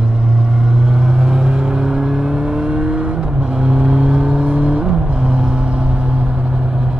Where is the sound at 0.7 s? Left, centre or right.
Centre.